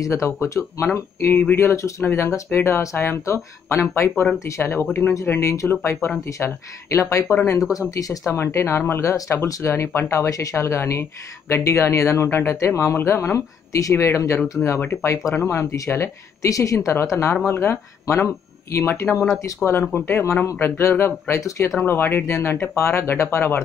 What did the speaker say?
ఈజీగా తవ్వుకోవచ్చు. మనం ఈ వీడియోలో చూస్తున్న విధంగా స్పేడ్ సాయంతో మనం పై పొరను తీసేయాలి. 1 నుంచి 2 ఇంచులు పై పొరను తీసేయాలి. ఇలా పై పొరను ఎందుకోసం తీసేస్తామంటే నార్మల్గా స్టబుల్స్ కానీ, పంట అవశేషాలు కానీ, గడ్డి కానీ ఏదైనా ఉంటే మామూలుగా మనం తీసివేయడం జరుగుతుంది. కాబట్టి పై పొరను మనం తీసేయాలి. తీసేసిన తర్వాత నార్మల్గా మనం ఈ మట్టి నమూనా తీసుకోవాలనుకుంటే మనం రెగ్యులర్గా రైతు క్షేత్రంలో వాడేది ఏంటంటే పార, గడ్డపార వాడతాం.